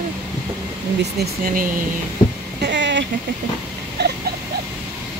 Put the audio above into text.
Ini bisnisnya nih.